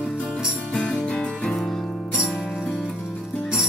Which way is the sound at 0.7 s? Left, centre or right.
Centre.